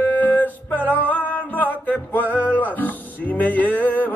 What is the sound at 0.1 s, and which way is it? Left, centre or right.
Music, left.